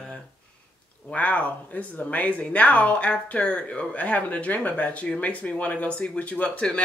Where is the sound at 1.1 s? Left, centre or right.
Left.